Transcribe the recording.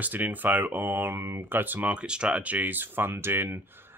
Info on go-to-market strategies, funding,